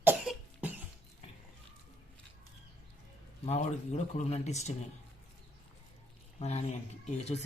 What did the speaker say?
మా వాడికి కూడా కుడుములు అంటే ఇష్టమే, మా నాన్నగారికి. ఇక చూసి.